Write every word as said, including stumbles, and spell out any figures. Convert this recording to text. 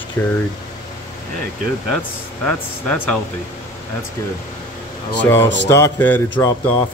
Carried. Yeah, good. That's that's that's healthy. That's good. I like that a lot. So stock head, it dropped off.